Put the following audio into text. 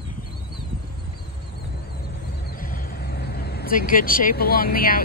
It's in good shape along the